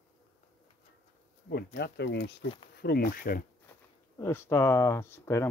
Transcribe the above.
Bun, iată un stup frumușel. Ăsta sperăm.